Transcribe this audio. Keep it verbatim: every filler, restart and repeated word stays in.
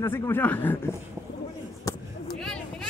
No sé cómo se llama.